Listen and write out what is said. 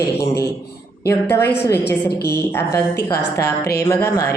పెరిగింది. యుక్త వయసు వచ్చేసరికి ఆ భక్తి కాస్త ప్రేమగా మారి.